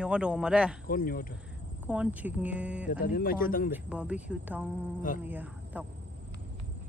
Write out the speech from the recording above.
ཉོ་ག་འགྲོ་མ་རེད། ཀོན་ཉོ་འགྲོ། ཀོན་གཅིག་ཉོས། ཨ་ནི་ཀོན་བར་བི་ཁིའུ་བཏང་ཡ་ཏོག།